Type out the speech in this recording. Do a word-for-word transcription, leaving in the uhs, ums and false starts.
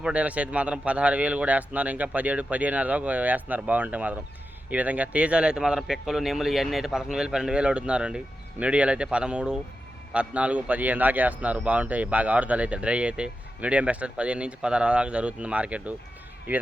Deluxe అయితే మాత్రం పదహారు వేలు కూడా వేస్తున్నారు. ఇంకా పదిహేడు పదిహేనున్నర దాకా వేస్తున్నారు బాగుంటే మాత్రం. ఈ విధంగా తేజాలు అయితే మాత్రం పిక్కలు నెమ్ములు ఇవన్నీ అయితే పదకొండు వేలు పన్నెండు వేలు అడుగుతున్నారండి. మీడియాలు అయితే పదమూడు పద్నాలుగు పదిహేను దాకా వేస్తున్నారు. బాగుంటాయి బాగా ఆడుతాలు అయితే. డ్రై అయితే మీడియం బెస్ట్ అయితే పదిహేను నుంచి పదహారు దాకా జరుగుతుంది మార్కెట్. ఈ విధంగా.